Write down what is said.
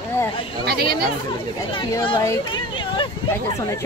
Are they in this? I feel like I just want to.